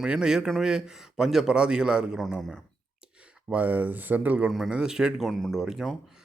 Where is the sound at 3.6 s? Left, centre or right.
Right.